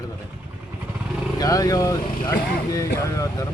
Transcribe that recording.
ಹೇಳಿದ್ದಾರೆ. ಯಾವ್ಯಾವ ಜಾತಿಗೆ ಯಾವ್ಯಾವ ಧರ್ಮ.